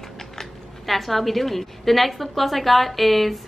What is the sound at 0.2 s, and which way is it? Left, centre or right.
A woman's voice, centre.